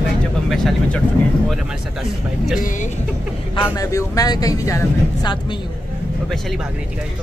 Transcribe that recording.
जब हम वैशाली में चढ़ चुके हैं और हमारे साथ आशीष भाई भी चल। हाँ मैं भी हूँ, मैं कहीं नहीं जा रहा, मैं साथ में ही हूँ। और वैशाली भाग रही थी गाइस, तो।